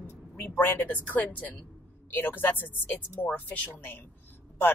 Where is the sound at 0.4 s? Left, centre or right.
Left.